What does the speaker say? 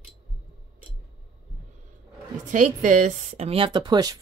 You take this and we have to push